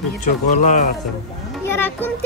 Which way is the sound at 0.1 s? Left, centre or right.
Left.